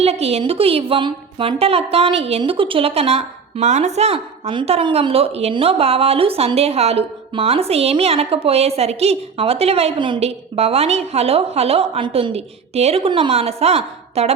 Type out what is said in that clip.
వీళ్ళకి ఎందుకు ఇవ్వం? వంటలక్క అని ఎందుకు చులకన? మానస అంతరంగంలో ఎన్నో భావాలు, సందేహాలు. మానస ఏమీ అనకపోయేసరికి అవతలి వైపు నుండి భవానీ హలో హలో అంటుంది. తేరుకున్న మానస.